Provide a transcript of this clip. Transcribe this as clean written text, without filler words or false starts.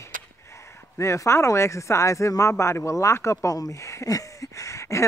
Now, if I don't exercise it, my body will lock up on me. And